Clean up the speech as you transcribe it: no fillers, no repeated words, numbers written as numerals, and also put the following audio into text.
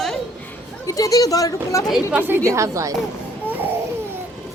এটা এদিকে ধর, একটু পোলা। এই পাশেই দেখা যায়।